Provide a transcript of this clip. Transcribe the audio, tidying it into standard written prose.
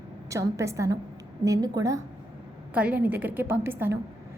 చంపేస్తాను. నిన్ను కూడా కళ్యాణి దగ్గరికి పంపిస్తాను.